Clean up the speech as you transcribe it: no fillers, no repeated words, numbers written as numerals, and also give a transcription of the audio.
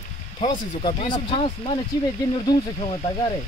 ཕངས་སེ་ཟུག་ཀ་པི་སུམ་ཅིག། ཕངས་མ་ན་ཅི་བེད་གི་ནི་རྡུང་སེ་ཁྱོང་ད་ག་རེ།